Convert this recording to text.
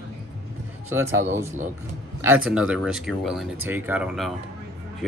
So that's how those look. That's another risk you're willing to take. I don't know.